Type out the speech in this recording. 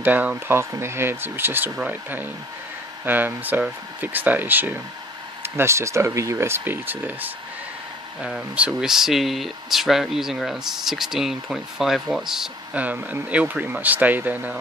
Down, parking the heads, it was just a right pain. So I fixed that issue. That's just over USB to this. So we see it's using around 16.5 watts, and it'll pretty much stay there now.